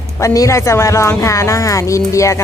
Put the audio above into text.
วันนี้เราจะมาลองทานอาหารอินเดียกัน